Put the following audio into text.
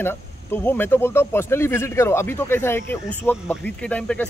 ना, तो वो मैं तो बोलता हूँ पर्सनली विजिट करो। अभी तो कैसा है कि उस वक्त बकरीद के टाइम पे कैसा।